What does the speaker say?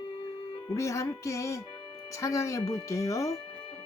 우리 함께 찬양해 볼게요.